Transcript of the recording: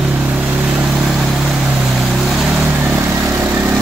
(no speech)